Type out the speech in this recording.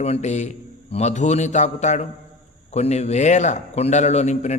మధుని తాకుతాడు, కొన్ని వేల కుండలలో నింపిన.